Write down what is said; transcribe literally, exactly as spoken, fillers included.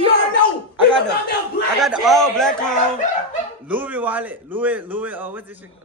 You already know. I got the, I got the all black on. Louis wallet, Louis, Louis, uh, what's this shit?